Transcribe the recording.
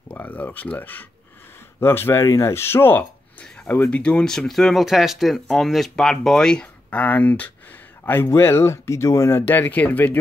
Wow, that looks lush. Looks very nice. So, I will be doing some thermal testing on this bad boy, and I will be doing a dedicated video.